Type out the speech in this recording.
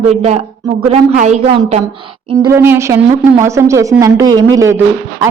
బిడ్డ ముగ్గురం హాయిగా ఉంటాం. ఇందులో నేను షణ్ముఖ్ని మోసం చేసిందంటూ ఏమీ లేదు.